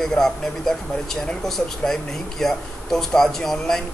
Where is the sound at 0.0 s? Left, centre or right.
Centre.